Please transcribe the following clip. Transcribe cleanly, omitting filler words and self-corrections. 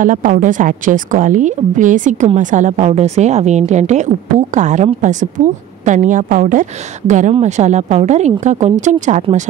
Powders add చేసుకోవాలి. Basic masala పౌడర్సే అవి ఏంటి అంటే ఉప్పు, కారం, పసుపు, ధనియా పౌడర్, గరం మసాలా పౌడర్, ఇంకా కొంచెం చాట్ మసాలా.